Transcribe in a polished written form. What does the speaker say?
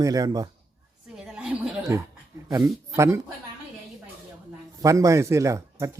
มื้อแล้วแม่นบ่ ซื้อไว้แต่หลายมื้อแล้วล่ะ อันฝัน เพิ่นว่ามันเหลืออยู่ใบเดียวเพิ่นว่า ฝันบ่ให้ซื้อแล้วฝัน